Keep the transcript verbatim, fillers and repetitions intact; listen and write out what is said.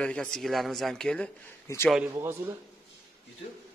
Sigirlarimiz ham keldi. Necha oylik bo'g'oz ular?